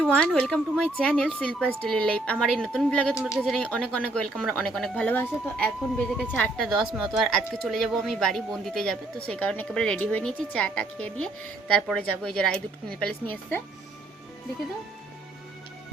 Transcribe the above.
One welcome to my channel Shilpa's daily life. আমার এই নতুন ব্লগে তোমাদেরকে জানাই অনেক অনেক welcome আর অনেক অনেক ভালোবাসা। তো এখন বেজে গেছে 8:10 মতো, আর আজকে চলে যাবো আমি বাড়ি, বোন দিতে যাবে, তো সেই কারণে একেবারে রেডি হয়ে নিয়েছি। চাটা খেয়ে দিয়ে তারপরে যাবো। এই যে রায় দুটো নেল পালিশ নিয়ে এসছে, দেখে তো।